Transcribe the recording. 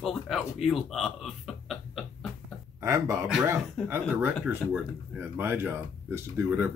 That we love. I'm Bob Brown. I'm the rector's warden, and my job is to do whatever